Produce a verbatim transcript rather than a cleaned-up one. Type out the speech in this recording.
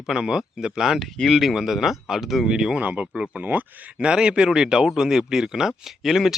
நம்ம இந்த plant yielding வந்ததுன்னா அடுத்த வீடியோவும் நம்ம அப்லோட் பண்ணுவோம். நிறைய பேருடைய டவுட் வந்து எப்படி இருக்குன்னா, எலுமிச்சை.